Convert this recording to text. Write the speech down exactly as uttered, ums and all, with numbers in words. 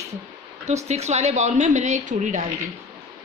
तो सिक्स वाले बाउल में मैंने एक चूड़ी डाल दी।